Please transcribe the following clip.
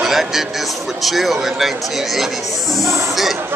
But I did this for Chill in 1986.